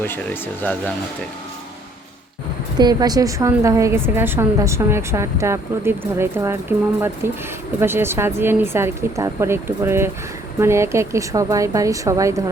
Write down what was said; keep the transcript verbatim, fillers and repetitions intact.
বসে রয়েছে যার যার মতে। তো এই পাশে সন্ধ্যা হয়ে গেছে গা, সন্ধ্যার সময় একশো আটটা প্রদীপ ধরাইতে হয় আর কি, মোমবাতি এপাশে সাজিয়ে নিছে আর কি। তারপরে একটু পরে মানে একে একে সবাই বাড়ির সবাই ধরা।